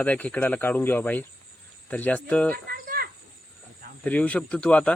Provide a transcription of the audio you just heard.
आता खेकड्याला काढून घ्यावा बाहेर. तर जास्त तर येऊ शकतो तू आता.